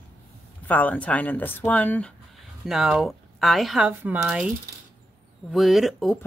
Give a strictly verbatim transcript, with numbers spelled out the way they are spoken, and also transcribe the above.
Valentine in this one. Now I have my Word open.